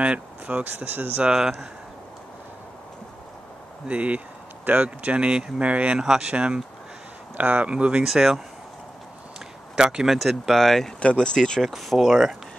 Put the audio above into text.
Alright, folks, this is the Doug, Jenny, Mary, and Hashem moving sale, documented by Douglas Dietrich for